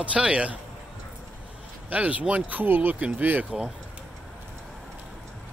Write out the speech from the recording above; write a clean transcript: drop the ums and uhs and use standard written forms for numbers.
I'll tell you, that is one cool looking vehicle.